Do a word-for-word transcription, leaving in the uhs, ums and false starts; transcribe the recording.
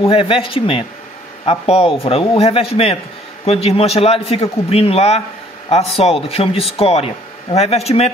O revestimento, a pólvora, o revestimento. Quando desmancha lá, ele fica cobrindo lá a solda, que chama de escória. É o revestimento.